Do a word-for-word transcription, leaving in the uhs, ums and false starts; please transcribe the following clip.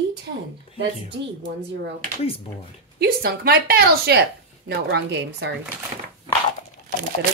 D ten. That's D one zero. Please board. You sunk my battleship! No, wrong game. Sorry.